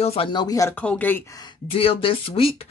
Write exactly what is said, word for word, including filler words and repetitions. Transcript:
I know we had a Colgate deal this week.